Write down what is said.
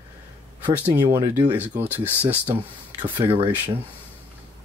First thing you want to do is go to System Configuration.